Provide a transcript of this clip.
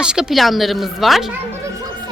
Başka planlarımız var.